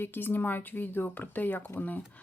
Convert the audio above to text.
Які знімають відео про те, як вони.